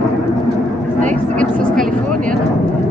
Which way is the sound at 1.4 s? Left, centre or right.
Centre.